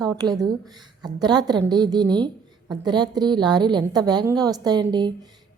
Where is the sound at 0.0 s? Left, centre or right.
Centre.